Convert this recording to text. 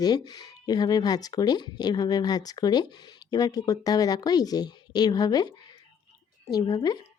এভাবে ভাঁজ করে, এভাবে ভাঁজ করে এবার কি করতে হবে দেখো, এই যে এইভাবে এইভাবে।